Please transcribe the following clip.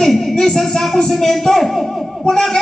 Ni isang sakong semento. Wala.